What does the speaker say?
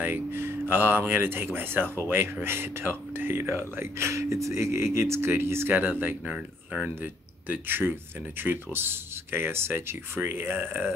Like, oh, I'm gonna take myself away from it. Don't, you know, like it gets good. You just gotta like learn the truth, and the truth will, I guess, set you free.